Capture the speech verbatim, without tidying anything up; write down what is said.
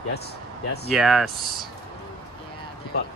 Yes, yes. Yes. Keep up.